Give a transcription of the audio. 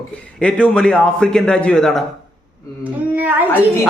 ഏറ്റവും വലിയ ആഫ്രിക്കൻ രാജ്യം ഏതാണ്? അൾജീരിയ.